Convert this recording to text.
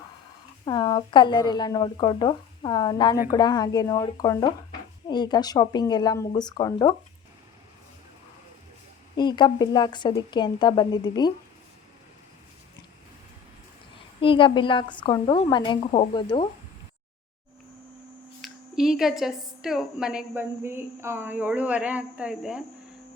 ಕಲರೆಲ್ಲ ನೋಡಿಕೊಂಡು, ನಾನು ಕೂಡ ಹಾಗೆ ನೋಡಿಕೊಂಡು ಈಗ ಶಾಪಿಂಗ್ ಎಲ್ಲ ಮುಗಿಸ್ಕೊಂಡು ಈಗ ಬಿಲ್ ಹಾಕ್ಸೋದಕ್ಕೆ ಅಂತ ಬಂದಿದ್ದೀವಿ. ಈಗ ಬಿಲ್ ಹಾಕ್ಸ್ಕೊಂಡು ಮನೆಗೆ ಹೋಗೋದು. ಈಗ ಜಸ್ಟ್ ಮನೆಗೆ ಬಂದ್ವಿ, 7:30 ಆಗ್ತಾಯಿದೆ.